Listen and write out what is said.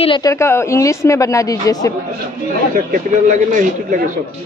Letter का English में बना दीजिए सिर्फ। अच्छा, कैपिटल লাগে না সেইটোত লাগে চব?